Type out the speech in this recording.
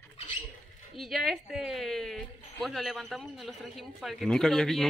Y ya pues lo levantamos y nos los trajimos para que Nunca había.